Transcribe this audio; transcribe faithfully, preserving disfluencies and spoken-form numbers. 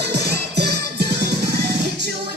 Hit you.